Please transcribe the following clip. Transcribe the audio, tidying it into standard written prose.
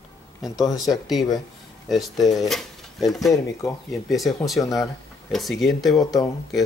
Entonces se active el térmico y empiece a funcionar el siguiente botón, que